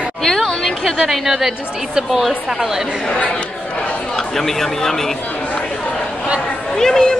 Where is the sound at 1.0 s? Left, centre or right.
Centre.